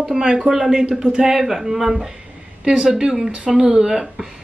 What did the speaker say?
Mig och kolla lite på tvn, men det är så dumt för nu.